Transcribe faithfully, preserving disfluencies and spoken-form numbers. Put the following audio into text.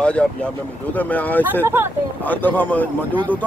आज आप यहाँ पे मौजूद है। मैं आज से हर दफ़ा मौजूद होता।